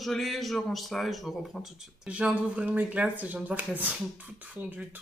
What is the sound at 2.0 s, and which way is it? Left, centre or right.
Speech, right.